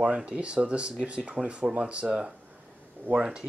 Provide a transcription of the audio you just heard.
Warranty. So this gives you 24 months warranty.